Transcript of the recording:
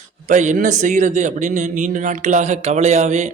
இப்போ என்ன செய்கிறது அப்படின்னு நீண்ட நாட்களாக கவலையாகவே.